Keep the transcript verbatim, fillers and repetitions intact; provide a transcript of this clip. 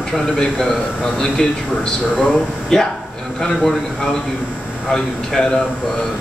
Trying to make a, a linkage for a servo. Yeah. And I'm kind of wondering how you how you C A D up a